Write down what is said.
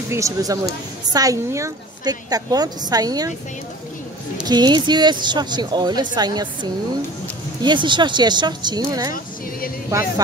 Vista, meus amores. Sainha, tem que tá quanto? Sainha? Sainha tá 15. 15 e esse shortinho. Olha, sainha assim. E esse shortinho é shortinho, né? Shortinho, e ele Com a